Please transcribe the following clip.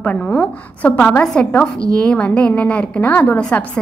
பண்ணுவோம். So power set of A வந்து என்னென்ன இருக்குன்னா அதோட சப்செட்.